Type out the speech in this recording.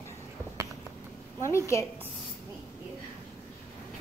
Let me get the.